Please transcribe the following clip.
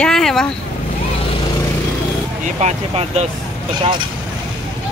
यहाँ है वहाँ। ये 5 है, 5 10 50।